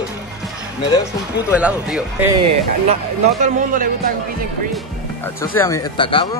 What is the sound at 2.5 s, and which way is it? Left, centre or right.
Speech, centre.